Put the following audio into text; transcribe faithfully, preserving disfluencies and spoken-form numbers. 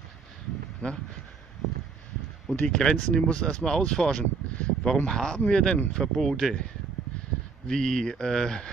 Na? Und die Grenzen, die muss erstmal ausforschen. Warum haben wir denn Verbote wie äh,